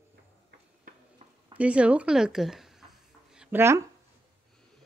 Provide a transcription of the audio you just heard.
Dit is ook leuk. Bram?